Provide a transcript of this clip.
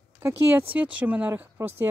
Какие отцветшие мы просто я.